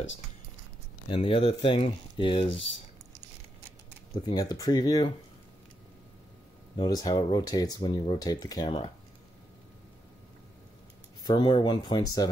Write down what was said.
And the other thing is, looking at the preview, notice how it rotates when you rotate the camera. Firmware 1.7.